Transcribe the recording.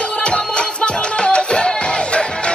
Vámonos, vámonos.